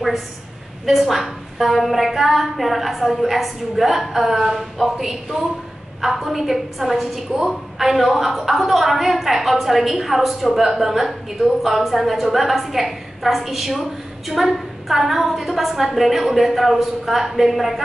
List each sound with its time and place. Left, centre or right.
0.9 s a woman's voice: centre